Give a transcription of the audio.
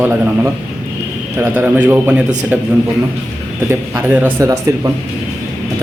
लागेल आम्हाला. तर आता रमेश भाऊ पण येतात सेटअप घेऊन पूर्ण, तर ते अर्ध्या रस्त्यात असतील पण. आता.